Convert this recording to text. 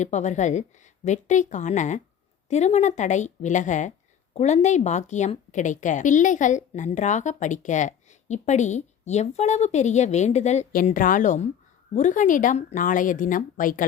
இருப்பவர்கள் வெற்றி காண, திருமண தடை விலக, குழந்தை பாக்கியம் கிடைக்க, பிள்ளைகள் நன்றாக படிக்க, இப்படி எவ்வளவு பெரிய வேண்டுதல் என்றாலும் முருகனிடம் நாளைய தினம் வைக்கலாம்.